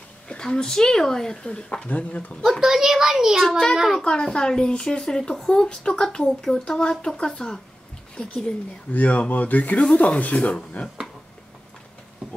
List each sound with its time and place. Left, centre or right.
0.3 s speech: centre
1.9 s speech: left
2.6 s a child's voice: centre
3.4 s speech: centre
8.9 s speech: left